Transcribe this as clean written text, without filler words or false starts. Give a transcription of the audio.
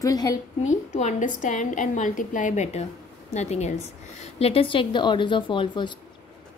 It will help me to understand and multiply better, nothing else. Let us check the orders of all first.